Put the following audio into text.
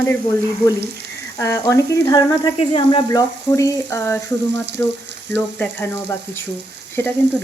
বলি, অনেকেরই ধারণা থাকে যে আমরা ব্লগ করি শুধুমাত্র লোক দেখানো বা কিছু, সেটা কিন্তু।